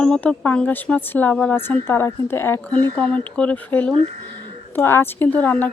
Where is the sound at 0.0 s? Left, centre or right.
Centre.